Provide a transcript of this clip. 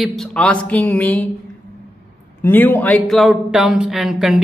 Keeps asking me new iCloud terms and conditions.